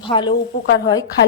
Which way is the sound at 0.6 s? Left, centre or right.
Left.